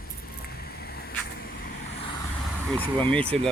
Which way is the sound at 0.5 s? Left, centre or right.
Left.